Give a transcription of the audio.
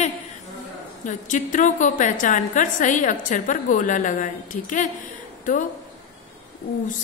चित्रों को पहचान कर सही अक्षर पर गोला लगाएं, ठीक है। तो।